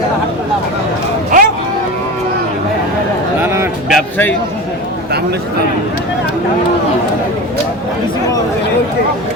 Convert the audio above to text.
না না, ব্যবসায়ী দাম বেশি তো।